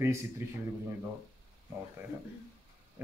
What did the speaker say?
33 000 години до новата ера.